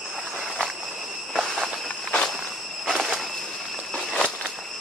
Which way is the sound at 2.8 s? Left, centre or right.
Centre.